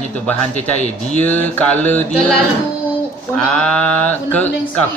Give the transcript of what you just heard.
Itu bahan cecair. Dia color dia terlalu kuning.